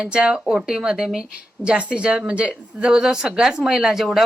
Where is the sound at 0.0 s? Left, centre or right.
Centre.